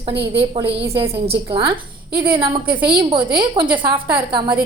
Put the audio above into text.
பண்ணி இதே போல் ஈஸியாக செஞ்சுக்கலாம். இது நமக்கு செய்யும்போது கொஞ்சம் சாஃப்டாக இருக்க மாதிரி.